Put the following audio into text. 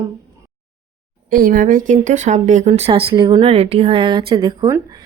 এইভাবেই কিন্তু সব বেগুন শাসলিগুলো রেডি হয়ে গেছে দেখুন।